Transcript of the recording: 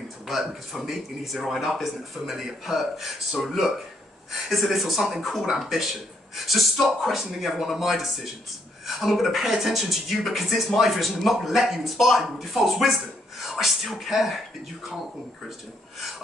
To work, because for me, an easy ride up isn't a familiar perk. So look, it's a little something called ambition. So stop questioning every one of my decisions. I'm not going to pay attention to you because it's my vision. I'm not going to let you inspire me with your false wisdom. I still care, but you can't call me Christian.